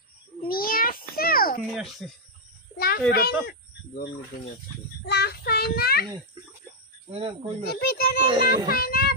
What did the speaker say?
নিয়ে আসছো? নিয়ে আসছি। এই দেখো। লাফায় না? ভিতরে লাফায় না।